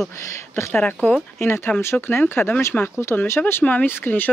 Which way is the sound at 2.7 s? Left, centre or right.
Centre.